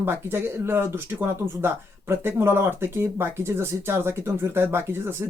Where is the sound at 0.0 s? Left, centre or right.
Right.